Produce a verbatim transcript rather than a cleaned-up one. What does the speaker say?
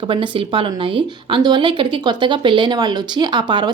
చెక్కబడిన శిల్పాలు ఉన్నాయి. అందువల్ల ఇక్కడికి కొత్తగా పెళ్ళైన వాళ్ళు వచ్చి ఆ పార్వతి.